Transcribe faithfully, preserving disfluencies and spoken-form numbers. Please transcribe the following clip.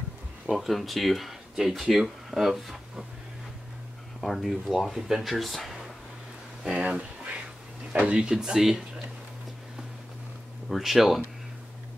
Welcome to day two of our new vlog adventures, and as you can see, we're chilling.